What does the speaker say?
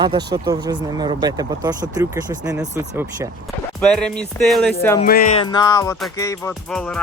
Надо що то вже з ними робити, бо то, що трюки щось не несуться взагалі. Перемістилися ми на отакий от.